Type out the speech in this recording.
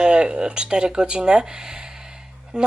4 godziny. No.